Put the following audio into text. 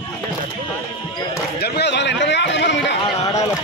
జరుపు కాదు, వాళ్ళు ఎంటర్ కాదు మనం.